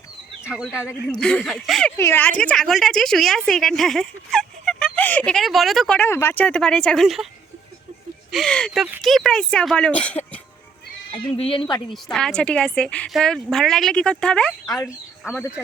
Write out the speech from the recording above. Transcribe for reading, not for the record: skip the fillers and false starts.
ছাগলটা একদিন দুধ খাইছে। আজকে ছাগলটা আজকে শুয়ে আছে এখানটায়। এখানে বলো তো কটা বাচ্চা হতে পারে এই ছাগলটা? তো কি প্রাইস চাও বলো? একদিন বিরিয়ানি পাঠিয়ে দিস. আচ্ছা ঠিক আছে। তো ভালো লাগলে কি করতে হবে? আর আমাদের।